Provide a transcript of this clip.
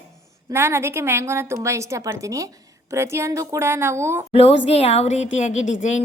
ನಾನು ಅದಕ್ಕೆ ಮ್ಯಾಂಗೋನ ತುಂಬ ಇಷ್ಟಪಡ್ತೀನಿ. ಪ್ರತಿಯೊಂದು ಕೂಡ ನಾವು ಬ್ಲೌಸ್ಗೆ ಯಾವ ರೀತಿಯಾಗಿ ಡಿಸೈನ್.